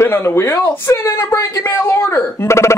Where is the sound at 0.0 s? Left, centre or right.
Left.